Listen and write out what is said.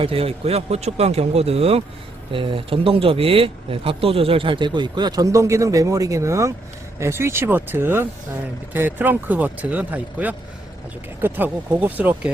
되어 있고요. 후측방 경고등, 전동접이, 각도 조절 잘 되고 있고요. 전동 기능, 메모리 기능, 스위치 버튼, 밑에 트렁크 버튼 다 있고요. 아주 깨끗하고 고급스럽게.